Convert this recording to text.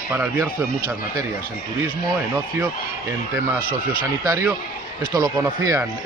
Para el Bierzo en muchas materias, en turismo, en ocio, en temas sociosanitario. Esto lo conocían.